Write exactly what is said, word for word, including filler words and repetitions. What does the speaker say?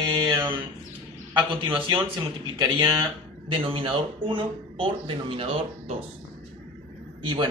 Eh, a continuación se multiplicaría denominador uno por denominador dos. Y bueno.